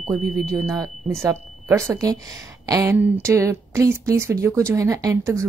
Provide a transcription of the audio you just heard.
कोई भी वीडियो ना मिस आप कर सकें। And please please video को जो है ना एंड तक।